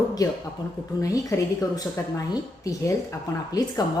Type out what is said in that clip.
आरोग्य आपण कुठूनही खरेदी करू शकत नाही, ती हेल्थ आपण आपलीच कमवा.